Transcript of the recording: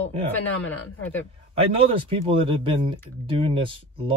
phenomenon or the. I know there's people that have been doing this